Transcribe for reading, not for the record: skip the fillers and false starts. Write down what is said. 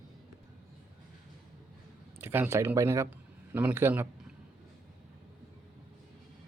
จากการใส่ลงไปนะครับ น้ำมันเครื่องครับ